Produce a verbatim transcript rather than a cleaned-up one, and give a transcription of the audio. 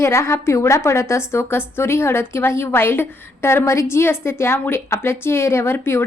चेहरा हा पिवळा पडत असतो. कस्तुरी हळद किंवा ही वाईल्ड टर्मरिक जी असते त्यामुळे आपल्या चेहऱ्यावर पिवळा.